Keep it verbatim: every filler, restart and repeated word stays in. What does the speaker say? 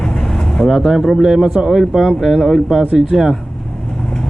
Wala tayong problema sa oil pump and oil passage niya.